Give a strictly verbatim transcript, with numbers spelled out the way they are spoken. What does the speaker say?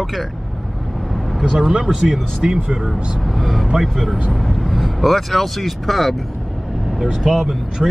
Okay. Because I remember seeing the steam fitters, uh, pipe fitters. Well, that's Elsie's Pub. There's pub and